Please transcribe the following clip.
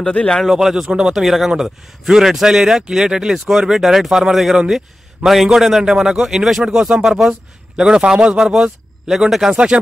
ఉంటుంది. ల్యాండ్ లోపల చూసుకుంటే మొత్తం ఈ రకంగా ఉంటుంది. Pure red soil area, clear title, square bit, direct farmer దగ్గర ఉంది. మనకి ఇంకోటి ఏంటంటే మనకు ఇన్వెస్ట్మెంట్ కోసం పర్పస్, లేకుంటే farm house purpose, లేకుంటే కన్స్ట్రక్షన్.